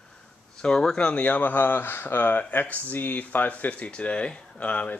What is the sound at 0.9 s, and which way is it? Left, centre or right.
Speech, left.